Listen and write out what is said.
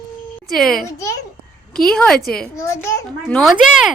কি হয়েছে? নজেন।